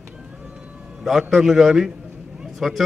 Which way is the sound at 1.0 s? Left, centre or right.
Centre.